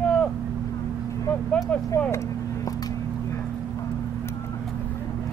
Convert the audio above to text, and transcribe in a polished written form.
Bite my squire.